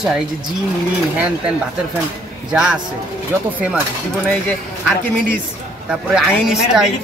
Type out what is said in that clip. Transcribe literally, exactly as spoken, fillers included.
এই যে জিন মিন হ্যান ত্যান ভাতের ফ্যান যা আছে, যত ফেমাস জীবনে, এই যে আর্কিমিডিস, তারপরে আইনস্টাইন।